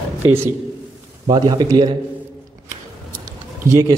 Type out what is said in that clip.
AC। बात यहाँ पे क्लियर है। ये।